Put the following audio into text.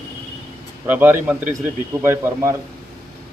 પ્રભારી મંત્રી શ્રી ભીખુભાઈ પરમાર.